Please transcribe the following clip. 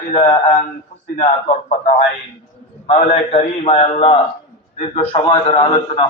ইলা আনফুসিনা তারফাতা আইন। মাওলা কারীম, আয় আল্লাহ, দীর্ঘ সময় ধরে আলোচনা।